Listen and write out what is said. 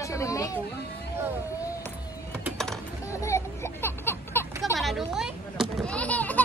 Sa mana dungoy?